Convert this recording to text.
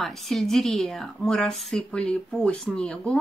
Сельдерея мы рассыпали по снегу.